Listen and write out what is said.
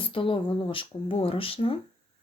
Столову ложку борошна.